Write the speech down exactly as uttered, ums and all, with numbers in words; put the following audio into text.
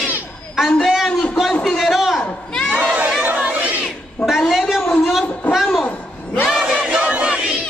Andrea Nicole Figueroa. No debió morir. Valeria Muñoz Ramos. No debió morir.